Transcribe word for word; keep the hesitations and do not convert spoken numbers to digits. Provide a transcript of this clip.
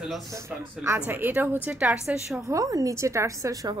আচ্ছা, এটা হচ্ছে টার্সেল সহ, নিচে টার্সেল সহ।